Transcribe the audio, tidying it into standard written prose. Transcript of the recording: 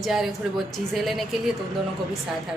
जा रही हूँ थोड़ी बहुत चीज़ें लेने के लिए, तो उन दोनों को भी साथ।